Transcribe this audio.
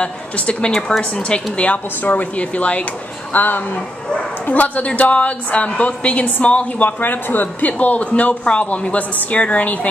Just stick him in your purse and take him to the Apple store with you if you like. He loves other dogs, both big and small. He walked right up to a pit bull with no problem. He wasn't scared or anything.